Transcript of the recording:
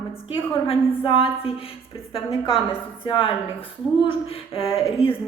Громадських організацій, з представниками соціальних служб, різних.